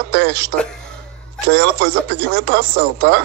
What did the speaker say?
testa. Que aí ela faz a pigmentação, tá?